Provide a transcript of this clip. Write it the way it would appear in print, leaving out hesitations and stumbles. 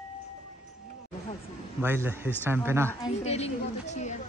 भाई इस टाइम पे ना डिटेलिंग बहुत अच्छी है।